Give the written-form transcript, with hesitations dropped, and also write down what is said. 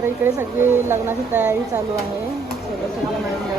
तर इकडे सगळी लग्नाची तयारी चालू आहे. सर्व सगळे मंडळी.